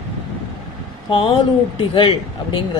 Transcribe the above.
பாலூட்டிகள் அப்படிங்கிற.